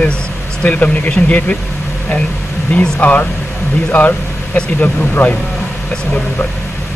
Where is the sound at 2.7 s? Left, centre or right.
Left.